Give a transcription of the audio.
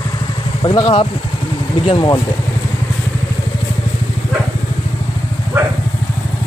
Pag naka-half, bigyan mo konti.